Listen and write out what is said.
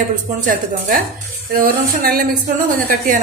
Table spoon சேர்த்துக்கோங்க. இதை ஒரு நிமிஷம் நல்லா மிக்ஸ் பண்ணணும். கொஞ்சம் கட்டியான.